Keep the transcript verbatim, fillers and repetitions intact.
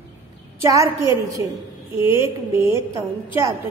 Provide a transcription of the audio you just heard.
ચાર કેરી છે, એક, બે, ત્રણ, ચાર. તો